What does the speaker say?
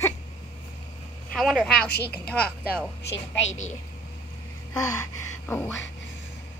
I wonder how she can talk, though. She's a baby. Oh.